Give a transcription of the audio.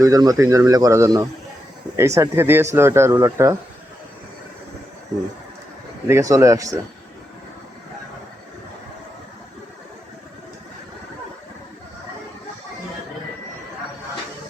দুইজন বা তিনজন মিলে করার জন্য। এই সাইড থেকে দিয়েছিল এটা রোলারটা, এদিকে চলে আসছে।